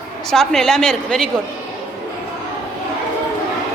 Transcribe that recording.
Sharpener எல்லாமே இருக்குது. Very good.